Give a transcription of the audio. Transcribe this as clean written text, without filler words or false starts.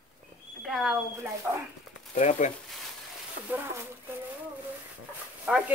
Grabado. Traiga pues. Bravo, te lo logro.